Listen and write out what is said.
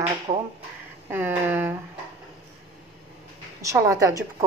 معكم. ان شاء الله تعجبكم.